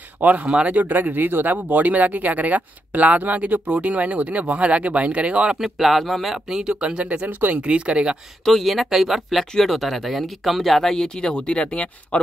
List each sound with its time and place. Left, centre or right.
0.2 s speech: right
0.5 s speech: right
0.7 s speech: right
5.6 s speech: centre
6.3 s speech: centre
7.2 s speech: right
7.5 s speech: right
8.5 s speech: centre
11.3 s speech: left